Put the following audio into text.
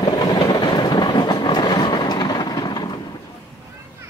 (no speech)